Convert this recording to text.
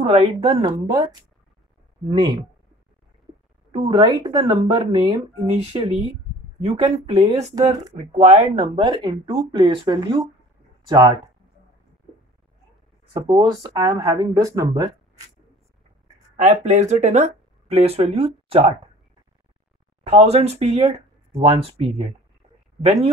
Write the number name. To write the number name, initially you can place the required number into place value chart. Suppose I am having this number, I have placed it in a place value chart. Thousands period, ones period. When you